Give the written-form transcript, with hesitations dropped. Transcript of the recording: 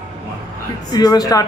You will start.